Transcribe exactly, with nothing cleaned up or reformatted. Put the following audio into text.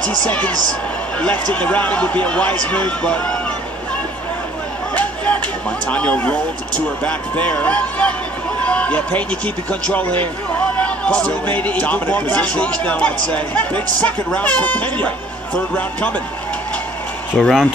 Seconds left in the round, it would be a wise move, but Montano rolled to her back there. Yeah, Pena keeping control here. Probably Still made it even one round each now, I'd say. Big second round for Pena. Third round coming. So round